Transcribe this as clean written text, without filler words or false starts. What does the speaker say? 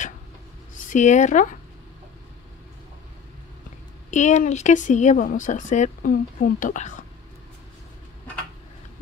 Cierro y en el que sigue vamos a hacer un punto bajo.